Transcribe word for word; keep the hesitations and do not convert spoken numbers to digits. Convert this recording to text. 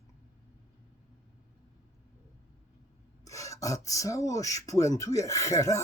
A całość puentuje.